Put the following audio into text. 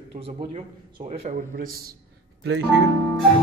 To the podium. So if I will press play here.